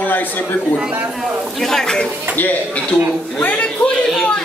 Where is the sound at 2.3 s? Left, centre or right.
Left.